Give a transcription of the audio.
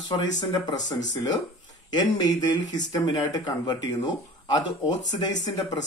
ട്രാൻസ്ഫറേസിന്റെ പ്രസൻസിൽ N മെയ്തൈൽ ഹിസ്റ്റമിനായിട്ട് convert ചെയ്യുന്നു. അത് ഓക്സിഡൈസിന്റെ